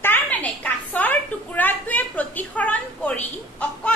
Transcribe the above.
তাৰমানে কাঁচৰ টুকুৰাটোৱে প্ৰতিসৰণ কৰি অকল।